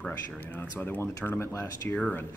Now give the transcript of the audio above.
Pressure. You know, that's why they won the tournament last year, and.